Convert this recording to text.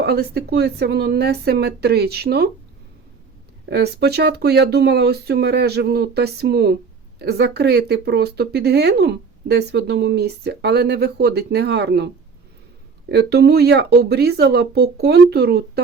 Але стикується воно несиметрично. Спочатку я думала ось цю мереживну тасьму закрити просто підгином десь в одному місці, але не виходить негарно. Тому я обрізала по контуру.